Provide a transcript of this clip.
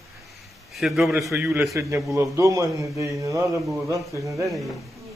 Ще добре, що Юля сьогодні була вдома, ніде їй не треба було, да? Це ж ніде не її?